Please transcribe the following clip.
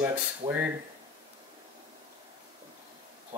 X squared.